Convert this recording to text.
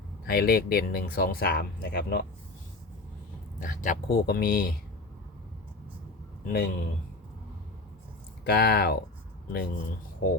ให้เลขเด่น 1 2 3 นะครับเนาะ จับคู่ก็มี 1 9 1 6